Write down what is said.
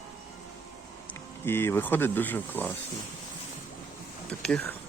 І виходить дуже класно. Таких.